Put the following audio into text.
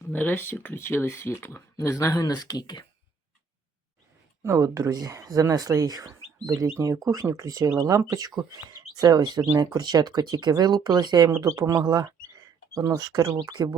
Нарешті включили світло. Не знаю, наскільки. Ну от, друзі, занесла їх до літньої кухні, включила лампочку. Це ось одне курчатко тільки вилупилося, я йому допомогла. Воно в шкарлупки було.